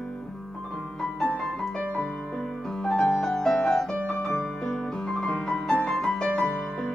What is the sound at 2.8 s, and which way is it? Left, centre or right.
Piano, centre.